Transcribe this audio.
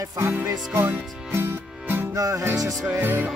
Einfach wie's kommt, na hesch es ruhiger.